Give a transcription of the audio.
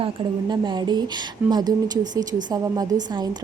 అక్కడ ఉన్న మ్యాడీ మధుని చూసి, చూసావా మధు, సాయంత్రం.